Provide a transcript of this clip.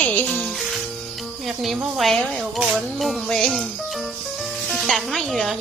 แบบนี้บ่ไหวเว้ย โอ้โห ลุ่มเว้ย ตักมาอีกแล้ว